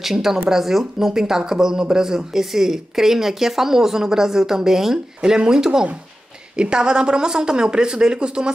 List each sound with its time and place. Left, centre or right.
0.0 s speech: centre